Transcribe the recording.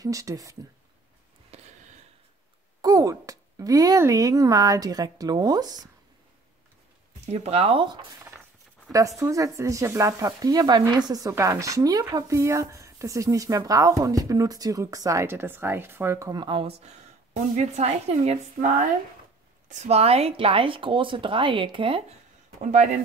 Stiften. Gut, wir legen mal direkt los. Ihr braucht das zusätzliche Blatt Papier. Bei mir ist es sogar ein Schmierpapier, das ich nicht mehr brauche, und ich benutze die Rückseite. Das reicht vollkommen aus. Und wir zeichnen jetzt mal zwei gleich große Dreiecke. Und bei den